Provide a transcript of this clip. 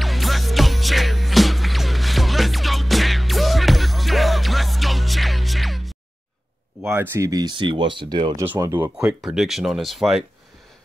Let's go, champ. Let's go, champ. Let's go, champ. YTBC, what's the deal? Just want to do a quick prediction on this fight.